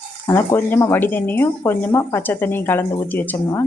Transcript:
அதனால் கொஞ்சமாக வடி தண்ணியும் கொஞ்சமாக பச்சை தண்ணியும் கலந்து ஊற்றி வச்சோம்னா.